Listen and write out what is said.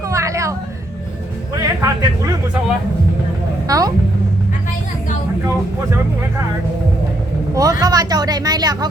ก็ว่าแล้ว วันนี้เห็นผ่านเต็นกูลืมมือเสาวะ เอ้า อันไหนเงินเก่า เก่าว่าเสียไปมุ่งแล้วค่ะ โอ้เขาว่าเจ้าได้ไหมแล้วเขา